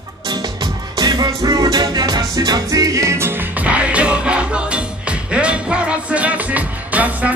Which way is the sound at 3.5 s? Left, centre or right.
Centre.